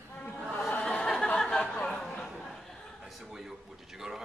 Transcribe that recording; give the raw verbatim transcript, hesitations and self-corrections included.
I said, well, you, well, did you go to